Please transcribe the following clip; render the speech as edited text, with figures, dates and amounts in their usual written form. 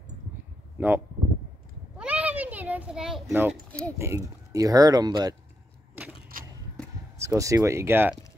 Nope. We're not having dinner tonight. Nope. You heard him, but let's go see what you got.